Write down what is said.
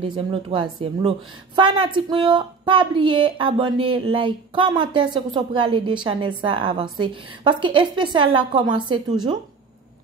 Dezyèm lo, twazyèm lo. Fanatik mwen yo, pa bliye abòne, like, kòmantè, se konsa w pral ede chanèl sa avanse. Paske espesyal la kòmanse toujou.